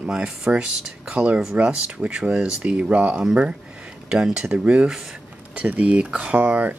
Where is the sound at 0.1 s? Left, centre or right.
Centre.